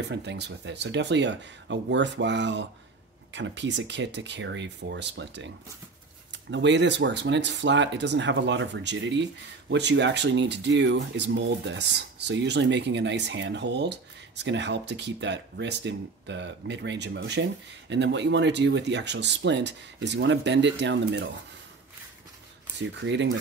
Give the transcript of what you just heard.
Different things with it. So definitely a worthwhile kind of piece of kit to carry for splinting. The way this works, when it's flat, it doesn't have a lot of rigidity. What you actually need to do is mold this. So usually making a nice handhold is going to help to keep that wrist in the mid-range of motion. And then what you want to do with the actual splint is you want to bend it down the middle. So you're creating this